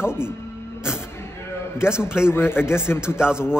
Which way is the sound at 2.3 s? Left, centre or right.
Left.